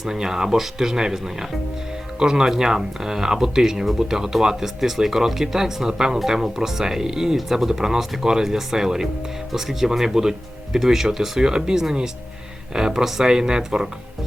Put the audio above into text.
Знання або ж тижневі знання. Кожного дня або тижня ви будете готувати стислий короткий текст на певну тему про Sei, і це буде приносити користь для сейлерів, оскільки вони будуть підвищувати свою обізнаність про Sei Network.